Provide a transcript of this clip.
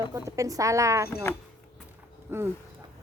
ก็จะเป็นศาลาพี่น้อง